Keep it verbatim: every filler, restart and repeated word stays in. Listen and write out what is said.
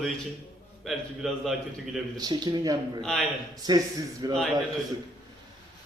Için belki biraz daha kötü gülebilir. Çekingen böyle. Aynen. Sessiz biraz daha Aynen öyle. kısık.